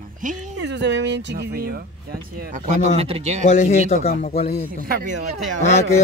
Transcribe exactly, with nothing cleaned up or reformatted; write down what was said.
Eso se ve bien chiquitín. ¿A cuántos metros llega? ¿Cuál es esto, cama? ¿Cuál es esto? Rápido, batea. Ah, que